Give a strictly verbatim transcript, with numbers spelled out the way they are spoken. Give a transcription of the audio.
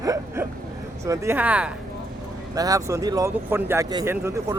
ส่วนที่ห้า นะครับ ส่วนที่เราทุกคนอยากจะเห็นส่วนที่คน